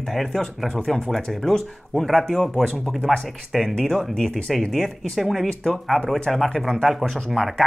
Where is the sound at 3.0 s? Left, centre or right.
Centre.